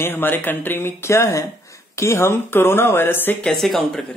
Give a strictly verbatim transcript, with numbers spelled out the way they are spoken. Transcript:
हमारे कंट्री में क्या है कि हम कोरोना वायरस से कैसे काउंटर करें।